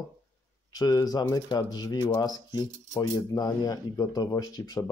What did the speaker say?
Czy zamyka drzwi łaski, pojednania i gotowości przebaczenia?